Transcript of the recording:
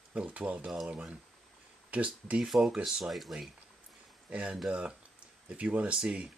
Little $12 one. Just defocus slightly. And if you want to see